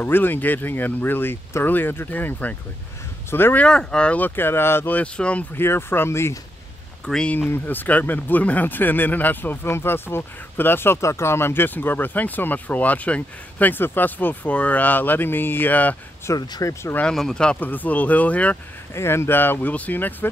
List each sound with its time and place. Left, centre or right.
0.0 s speech: left
3.5 s speech: centre
4.4 s speech: left
4.8 s speech: left
5.6 s speech: left
7.3 s speech: left
11.0 s speech: left
16.3 s speech: left
17.1 s speech: centre
17.6 s speech: left
18.9 s speech: left